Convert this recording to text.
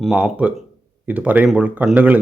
മാപ്പ്. ഇത് പറയുമ്പോൾ കണ്ണുകളിൽ